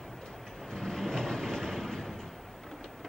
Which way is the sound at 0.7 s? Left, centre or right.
Centre.